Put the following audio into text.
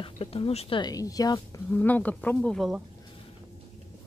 Потому что я много пробовала.